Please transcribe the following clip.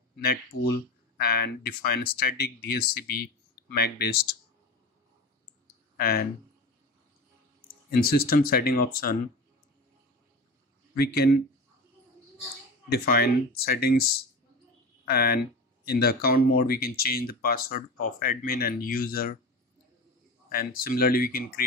netpool and define static DHCP MAC based. And in system setting option, we can define settings, and in the account mode we can change the password of admin and user, and similarly we can create